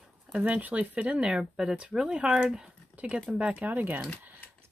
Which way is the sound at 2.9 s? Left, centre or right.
Right.